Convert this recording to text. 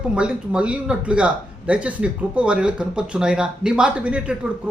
మళ్ళినట్లుగా దయచేసి నీ కృప వారి కనపరచునాయన. నీ మాట వినేటటువంటి కృప.